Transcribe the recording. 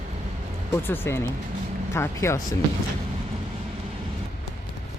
고추세니 다 피었습니다.